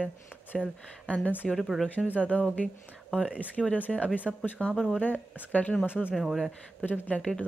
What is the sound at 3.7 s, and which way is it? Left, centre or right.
Speech, left.